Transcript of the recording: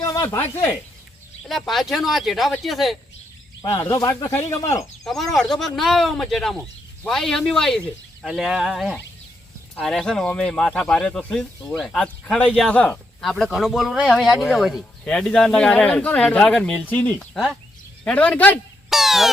અમારો ભાગ છે. એટલે પાછળનો આ જેઠા વચ્ચે છે. પણ અડધો ભાગ તો ખરી કે અમારો? તમારો અડધો ભાગ ના આવ્યો આમાં જેઠામાં. વાઈ હમી વાઈ છે. એટલે અરે છે ને, અમે માથા ભારે તો શું આ ખડાઈ ગયા છે. આપણે ઘણું બોલવું નહીં, હવે હેડી જવું અહીંથી. હેડી જવાનું લગા. હેડવાન કરો, હેડવાન. વગર મેલસી નહીં. હા. હેડવાન કર.